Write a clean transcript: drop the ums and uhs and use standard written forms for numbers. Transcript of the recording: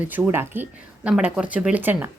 ചൂടാക്കി നമ്മുടെ കുറച്ച് വെളിച്ചെണ്ണ.